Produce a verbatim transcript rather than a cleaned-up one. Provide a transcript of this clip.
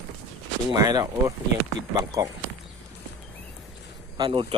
ถึงหมายแล้ว โอ้ยยังติดบังกล่อง พรานโอ๊ตจ